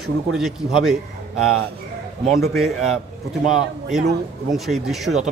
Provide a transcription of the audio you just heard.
শুরু করে যে কিভাবে মণ্ডপে প্রতিমা এলো এবং সেই দৃশ্য যত।